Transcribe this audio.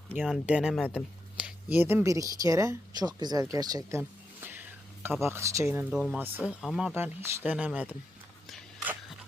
Yani denemedim. Yedim bir iki kere. Çok güzel gerçekten. Kabak çiçeğinin dolması ama ben hiç denemedim.